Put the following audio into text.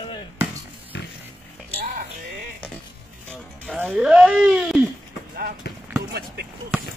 Ay, ay! Too much pictus.